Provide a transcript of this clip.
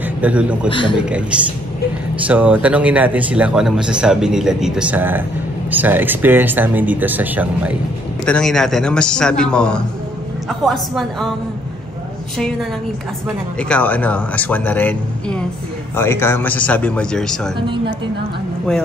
Nalulungkot kami, guys. So, tanungin natin sila kung ano masasabi nila dito sa experience namin dito sa Chiang Mai. Tanungin natin, ano masasabi mo? Ako as one, siya yun na lang, as one na lang. Ikaw, ano, as one na rin? Yes. O, ikaw, ano masasabi mo, Gerson? Tanungin natin ang ano. Well,